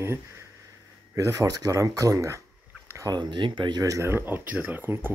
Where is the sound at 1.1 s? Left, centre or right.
Right.